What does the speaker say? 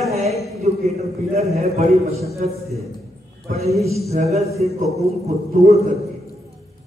है कि जो कैटरपिलर है बड़ी मशक्कत से, बड़े ही स्ट्रगल से कोकून को तोड़ करके।